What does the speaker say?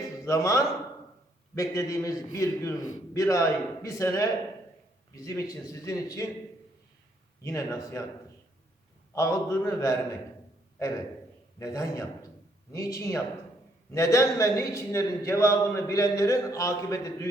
Zaman, beklediğimiz bir gün, bir ay, bir sene bizim için, sizin için yine nasihattır. Adını vermek. Evet. Neden yaptım? Niçin yaptım? Neden ve niçinlerin cevabını bilenlerin akıbeti.